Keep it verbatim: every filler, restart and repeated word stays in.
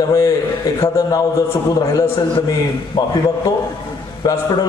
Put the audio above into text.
त्यामुळे एखादं नाव जर चुकून राहिलं असेल तर मी माफी मागतो. व्यासपीठावर.